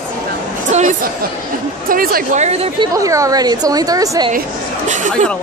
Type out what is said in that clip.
Tony's like, why are there people here already? It's only Thursday. I got a